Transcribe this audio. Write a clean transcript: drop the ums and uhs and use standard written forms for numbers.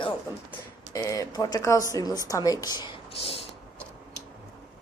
Aldım. Portakal suyumuz Tamek.